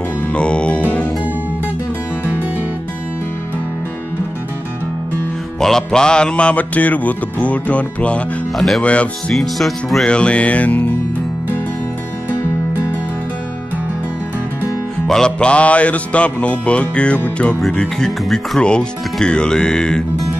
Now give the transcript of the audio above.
No. While I plied my potato with the bull on the plow, I never have seen such railing. While I ply the stump, no bug ever jump it, he kick me across the tail end.